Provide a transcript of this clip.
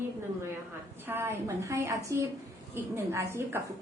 พหนึ่งเลยอะค่ะ ใช่เหมือนให้อาชีพอีกหนึ่งอาชีพกับทุก